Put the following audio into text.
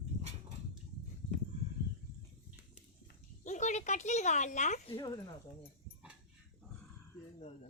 ఇంకొన్ని కట్లీలు కావాలా? ఏం కాదు.